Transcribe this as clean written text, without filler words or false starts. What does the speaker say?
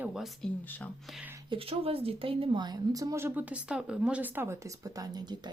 У вас інша. Якщо у вас дітей немає, ну, це може ставитись питання дітей.